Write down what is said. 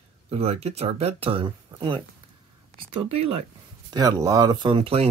They're like, it's our bedtime. I'm like, it's still daylight. They had a lot of fun playing.